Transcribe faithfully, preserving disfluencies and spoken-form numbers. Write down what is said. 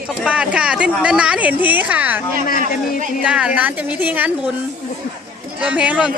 ขอบปาดค่ะที่นานๆเห็นทีค่ะ นานๆจะมีที จ้านานจะมีที่งานบุญ รวมเพลงรวม